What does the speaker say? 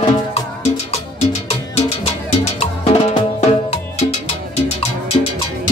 (no speech)